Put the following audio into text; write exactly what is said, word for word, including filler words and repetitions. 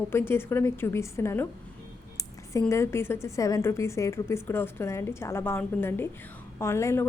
Open చేసి కూడా మీకు చూపిస్తున్నాను. సింగిల్ పీస్ వచ్చి seven rupees, eight rupees కూడా వస్తున్నాయండి. చాలా బాగుంటుందండి ఆన్లైన్లో.